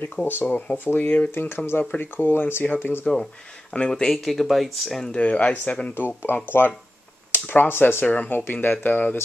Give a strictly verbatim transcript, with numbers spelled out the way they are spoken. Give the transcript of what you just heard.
Pretty cool. So hopefully everything comes out pretty cool and see how things go. I mean, with the eight gigabytes and the i seven dual uh, quad processor, I'm hoping that uh, this